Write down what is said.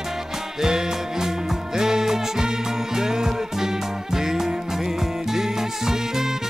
Devi deciderti, dimmi di sì.